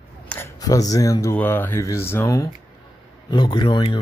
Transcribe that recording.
Fazendo a revisão, Logroño,